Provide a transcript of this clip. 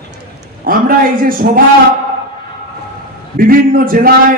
আমরা এই যে সভা বিভিন্ন জেলায়।